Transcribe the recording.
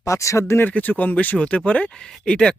5-7 দিনের কিছু কম বেশি হতে পারে। এইটা।